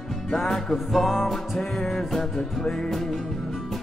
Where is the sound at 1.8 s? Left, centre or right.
Centre.